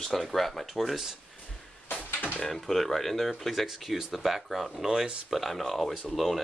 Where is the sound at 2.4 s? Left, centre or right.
Centre.